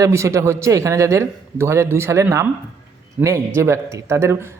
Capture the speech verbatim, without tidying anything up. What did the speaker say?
বিষয়টা হচ্ছে, এখানে যাদের দু হাজার দুই সালে নাম নেই যে ব্যক্তি, তাদের।